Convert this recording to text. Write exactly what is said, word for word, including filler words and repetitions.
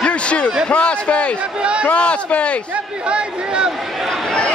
You shoot. Cross face. Cross face. Get behind him.